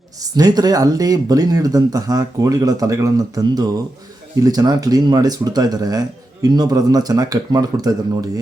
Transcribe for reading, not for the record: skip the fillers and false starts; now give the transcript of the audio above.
ಸ್ನೇಹಿತರೆ, ಅಲ್ಲಿ ಬಲಿ ನೀಡಿದಂತಹ ಕೋಳಿಗಳ ತಲೆಗಳನ್ನು ತಂದು ಇಲ್ಲಿ ಚೆನ್ನಾಗಿ ಕ್ಲೀನ್ ಮಾಡಿ ಸುಡ್ತಾ ಇದ್ದಾರೆ. ಇನ್ನೊಬ್ರು ಅದನ್ನು ಚೆನ್ನಾಗಿ ಕಟ್ ಮಾಡಿಕೊಡ್ತಾ ಇದ್ದಾರೆ ನೋಡಿ.